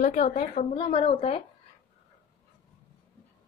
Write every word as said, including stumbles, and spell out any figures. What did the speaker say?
क्या होता है? फॉर्मूला हमारा होता है।